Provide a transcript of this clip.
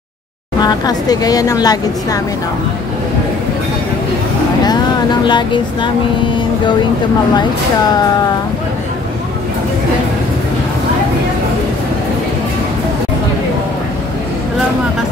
Mga kastig, ayan ang luggage namin, oh. Ayan ang luggage namin going to Malaysia. Hello mga.